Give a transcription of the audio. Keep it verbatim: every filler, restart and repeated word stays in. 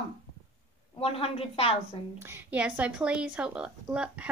one hundred thousand. Yeah, so please help.